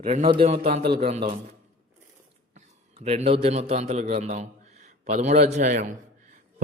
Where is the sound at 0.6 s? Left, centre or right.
Right.